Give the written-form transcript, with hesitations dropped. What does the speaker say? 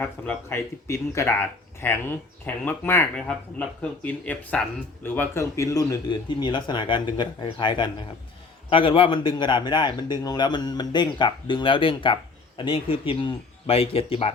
ครับสำหรับใครที่ปริ้นกระดาษแข็งแข็งมากๆนะครับสำหรับเครื่องปริ้น Epson หรือว่าเครื่องปริ้นรุ่นอื่นๆ ที่มีลักษณะการดึงกระดาษคล้ายๆกันนะครับ ถ้าเกิดว่ามันดึงกระดาษไม่ได้ มันดึงลงแล้วมันเด้งกลับ ดึงแล้วเด้งกลับ อันนี้คือพิมพ์ใบเกียรติบัตร